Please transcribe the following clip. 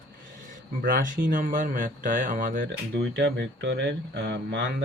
82 number ম্যাথটায় আমাদের দুইটা ভেক্টরের মান।